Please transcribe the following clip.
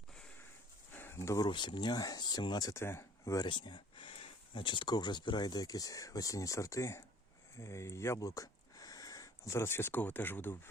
Доброго всім дня, 17 вересня. Частково вже збираю деякі осінні сорти яблук. Зараз частково теж буду.